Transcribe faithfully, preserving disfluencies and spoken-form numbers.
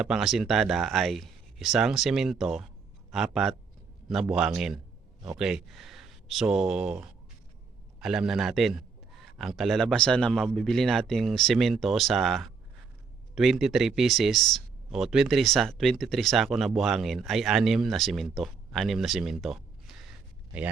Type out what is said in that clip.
Pang-asintada ay isang semento, apat na buhangin. Okay. So, alam na natin. Ang kalalabasan na mabibili nating semento sa twenty-three pieces o twenty-three sa twenty-three sako na buhangin ay anim na semento. Anim na semento. Ayan.